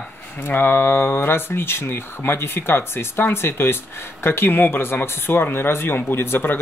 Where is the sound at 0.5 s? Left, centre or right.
Left.